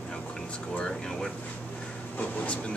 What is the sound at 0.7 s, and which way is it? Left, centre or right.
Speech, centre.